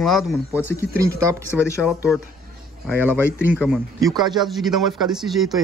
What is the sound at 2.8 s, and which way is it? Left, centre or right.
Speech, centre.